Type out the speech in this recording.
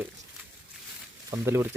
പന്തൽ.